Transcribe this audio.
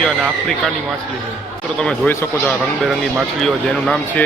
અને આફ્રિકાની માછલી છે. મિત્રો, તમે જોઈ શકો છો આ રંગબેરંગી માછલીઓ, જેનું નામ છે.